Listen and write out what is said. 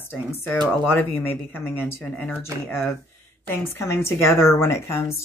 So a lot of you may be coming into an energy of things coming together when it comes